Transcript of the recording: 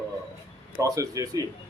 Process చేసి.